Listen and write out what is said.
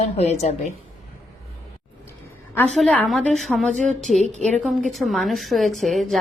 হয়ে যাবে। আসলে আমাদের সমাজেও ঠিক এরকম কিছু মানুষ রয়েছে।